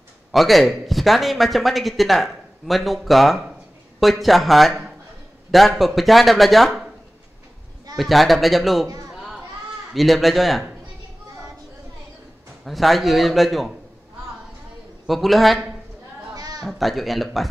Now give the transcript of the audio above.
Okey, sekarang ni macam mana kita nak menukar pecahan dan pecahan dah belajar? Pecahan dah belajar belum? Bila belajarnya? Saya je belajar. Perpuluhan? Tajuk yang lepas.